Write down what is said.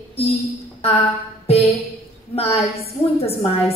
I, A, P, mais, muitas mais.